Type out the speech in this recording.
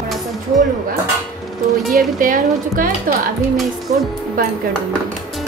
थोड़ा सा झोल होगा। तो ये अभी तैयार हो चुका है, तो अभी मैं इसको बंद कर दूँगी।